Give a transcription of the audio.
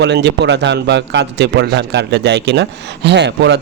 বলেন যে পোড়া ধান বা কাদুতে পোড়া ধান কাটা যায় কিনা, হ্যাঁ, পোড়া।